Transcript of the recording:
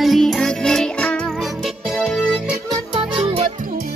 Liad-liad. Ngan patuwad.